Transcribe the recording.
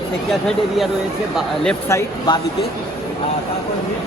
Cafeteria রয়েছে left side বাঁদিকে। তারপর।